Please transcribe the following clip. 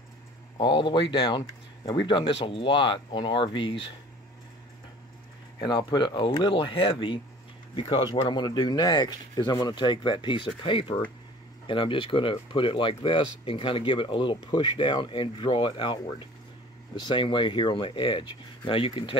All the way down. Now we've done this a lot on RVs, and I'll put it a little heavy because what I'm going to do next is I'm going to take that piece of paper and I'm just going to put it like this and kind of give it a little push down and draw it outward. The same way here on the edge. Now you can take